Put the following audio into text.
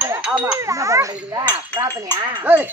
ஆமா. என்ன பண்ணுறீங்க? பிரார்த்தனையா? ஏய்.